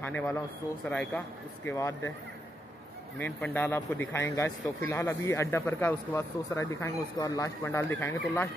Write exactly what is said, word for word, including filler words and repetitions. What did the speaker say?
दिखाने वाला हूँ सोहसराय का, उसके बाद मेन पंडाल आपको दिखाएंगे। तो फिलहाल अभी अड्डा पर का, उसके बाद सोहसराय दिखाएंगे, उसके बाद लास्ट पंडाल दिखाएंगे। तो लास्ट।